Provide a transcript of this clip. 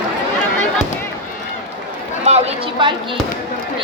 माऊलीची पालखी.